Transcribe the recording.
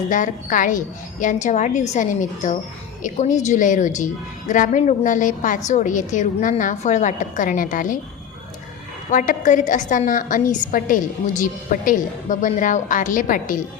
खासदार काळे यांच्या वाढदिवसानिमित्त 19 जुलै रोजी ग्रामीण रुग्णालय पाचोड येथे रुग्णांना फळ वाटप करण्यात आले. वाटप करीत असताना अनीस पटेल, मुजीब पटेल, बबनराव आर्ले पाटील.